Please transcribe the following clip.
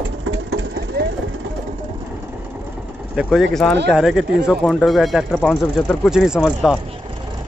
देखो ये किसान कह रहे कि 300 क्विंटल का ट्रैक्टर 575 कुछ नहीं समझता।